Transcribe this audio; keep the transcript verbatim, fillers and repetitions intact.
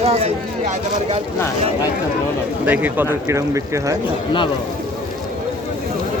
দেখি কত কিরকম বিক্রি হয়। না বাবা।